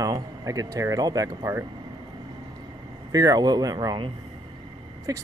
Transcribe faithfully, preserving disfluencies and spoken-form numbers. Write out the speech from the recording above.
I could tear it all back apart, figure out what went wrong, fix